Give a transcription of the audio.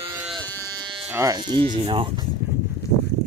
All right, easy now.